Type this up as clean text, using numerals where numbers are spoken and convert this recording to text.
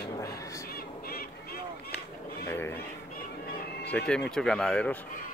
Sé que hay muchos ganaderos.